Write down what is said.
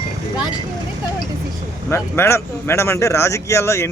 రాజకీయం అనేది తర్వాత decision. Madam, అంటే రాజకీయాల్లో.